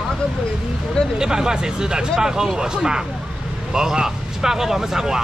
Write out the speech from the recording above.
100块谁吃的？100块有无？100，无哈，100块无要插我。